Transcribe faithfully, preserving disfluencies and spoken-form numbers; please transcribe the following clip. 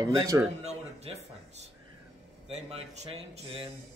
They won't know the difference. They might change it in.